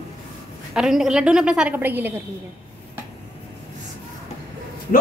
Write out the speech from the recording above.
और लड्डू ने अपने सारे कपड़े गीले कर लिए।